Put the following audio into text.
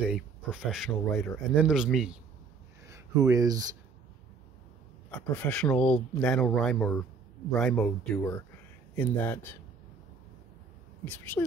A professional writer. And then there's me, who is a professional NaNoWriMo doer, in that, especially